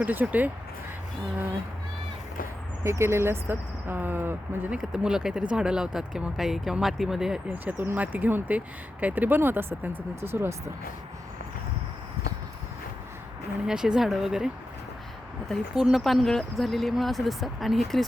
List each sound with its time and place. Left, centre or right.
0.0 s speech: right
2.8 s speech: right
4.8 s speech: centre
7.4 s speech: right
13.7 s speech: centre
15.7 s speech: centre